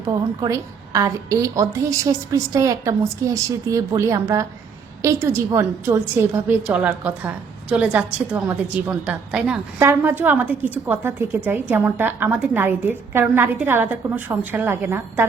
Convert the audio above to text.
বহন করে। আর এই অধ্যায়ের শেষ পৃষ্ঠায় একটা মুচকি হাসি দিয়ে বলি আমরা, এই তো জীবন চলছে, এভাবে চলার কথা, চলে যাচ্ছে তো আমাদের জীবনটা, তাই না? তার মাঝেও আমাদের কিছু কথা থেকে যায়, যেমনটা আমাদের নারীদের, কারণ নারীদের আলাদা কোনো সংসার লাগে না, তারা।